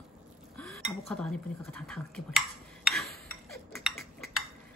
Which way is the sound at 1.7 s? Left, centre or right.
Centre.